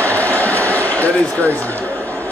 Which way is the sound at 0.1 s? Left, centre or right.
Left.